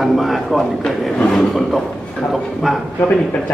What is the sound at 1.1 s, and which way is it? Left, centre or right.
Speech, centre.